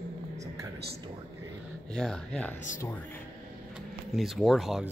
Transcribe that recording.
Some kind of stork, eh? Yeah, stork. And these warthogs.